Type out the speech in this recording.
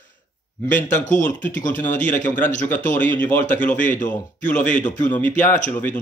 Bentancur, tutti continuano a dire che è un grande giocatore, io ogni volta che lo vedo, più lo vedo, più non mi piace, lo vedo.